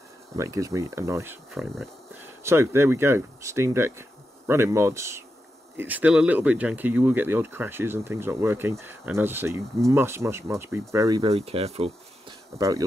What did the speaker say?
And that gives me a nice frame rate. So there we go, Steam Deck running mods. It's still a little bit janky. You will get the odd crashes and things not working. And as I say, you must, must, must be very, very careful about your